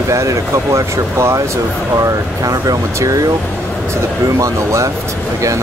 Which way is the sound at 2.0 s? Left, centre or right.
Right.